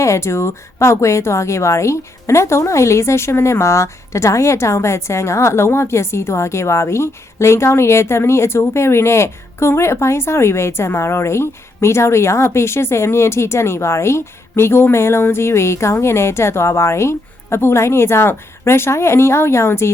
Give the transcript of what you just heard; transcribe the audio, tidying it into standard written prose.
အတူပောက်ကွဲသွားခဲ့ပါတယ်။မနက်3:48မိနစ်မှာတံတားရဲ့တောင်ဘက်ခြမ်းကလုံးဝပျက်စီးသွားခဲ့ပါပြီ။လိန်ကောက်နေတဲ့သံမဏိအကျိုးပဲ့တွေနဲ့ကွန်ကရစ်အပိုင်းအစတွေပဲကျန်ပါတော့တယ်။မီးတောက်တွေကပေ80အမြင့်အထိတက်နေပါတယ်။မီးခိုးမဲလုံးကြီးတွေကောင်းကင်ထဲတက်သွားပါတယ်။အပူလှိုင်းတွေကြောင့်ရုရှားရဲ့အနီအောက်ရောင်ခြည်